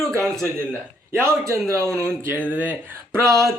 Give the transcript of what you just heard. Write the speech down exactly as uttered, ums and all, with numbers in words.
ಕಾಣಿಸೋದಿಲ್ಲ. ಯಾವ ಚಂದ್ರ ಅವನು ಅಂತ ಕೇಳಿದರೆ ಪ್ರಾ.